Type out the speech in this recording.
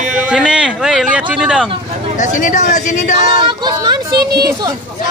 Sini, woi, lihat sini dong. Lihat sini dong, lihat sini dong. Agus, man sini.